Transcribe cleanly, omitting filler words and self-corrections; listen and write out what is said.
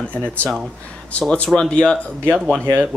In its own. So let's run the other one here.